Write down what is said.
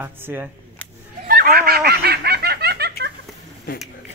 Grazie. Ah!